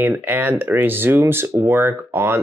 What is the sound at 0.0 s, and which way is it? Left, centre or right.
Speech, right.